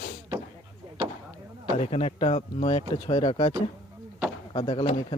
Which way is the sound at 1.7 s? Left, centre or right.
Left.